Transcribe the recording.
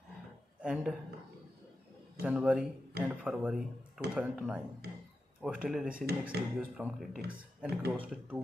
And January and February 2009. Australia received mixed reviews from critics and grossed 2.